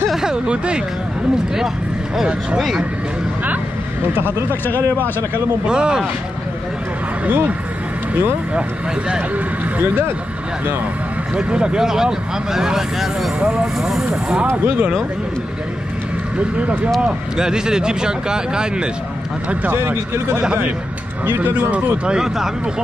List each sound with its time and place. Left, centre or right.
0.5 s speech: right
4.1 s speech: right
5.7 s speech: right
7.2 s speech: right
11.3 s speech: right
13.7 s speech: centre
14.5 s speech: right
16.3 s speech: right
17.0 s speech: centre
19.7 s speech: right
21.3 s speech: right
21.9 s speech: right